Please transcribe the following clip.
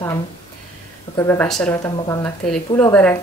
Akkor bevásároltam magamnak téli pulóvereket.